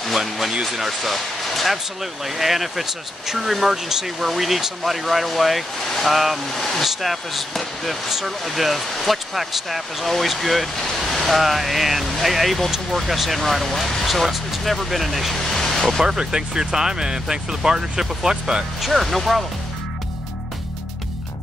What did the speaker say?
When using our stuff. Absolutely, and if it's a true emergency where we need somebody right away, the staff is the FlexPak staff is always good and able to work us in right away. So it's never been an issue. Well, perfect. Thanks for your time, and thanks for the partnership with FlexPak. Sure, no problem.